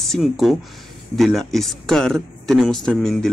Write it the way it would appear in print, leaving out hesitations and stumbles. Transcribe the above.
5, de la SCAR, tenemos también de